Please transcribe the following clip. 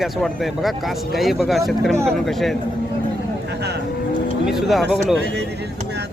असं वाटतंय. बघा कास गाई बघा शेतकरी मित्रांनो कसे आहेत. मी सुद्धा हबकलो.